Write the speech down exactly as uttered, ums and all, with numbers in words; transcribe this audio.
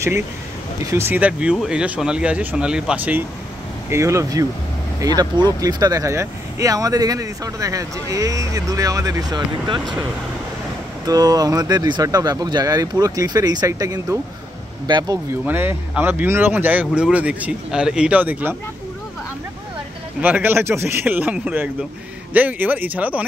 Actually if you see that view, এই যে সোনালি আছে, সোনালির পাশেই এই হলো ভিউ, এইটা পুরো ক্লিফটা দেখা যায়। এই আমাদের এখানে রিসর্টও দেখা যাচ্ছে, এই যে দূরে আমাদের রিসর্ট দেখতে পাচ্ছ তো। আমাদের রিসর্টটাও ব্যাপক জায়গা, আর এই পুরো ক্লিফের এই সাইডটা কিন্তু ব্যাপক ভিউ, মানে আমরা বিভিন্ন রকম জায়গা ঘুরে ঘুরে দেখছি। আর এইটাও দেখলাম, ভার্কালা চষে খেললাম পুরো একদম। যাই হোক, এবার এছাড়াও তো অনেক।